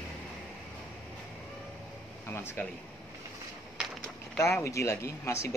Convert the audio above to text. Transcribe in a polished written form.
Aman sekali. Kita uji lagi, masih.